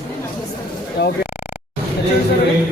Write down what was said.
Okay.